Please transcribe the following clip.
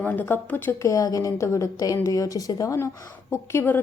ಒಂದು ಕಪ್ಪು ಚುಕ್ಕೆಯಾಗಿ ನಿಂತುಬಿಡುತ್ತೆ ಎಂದು ಯೋಚಿಸಿದವನು ಉಕ್ಕಿ.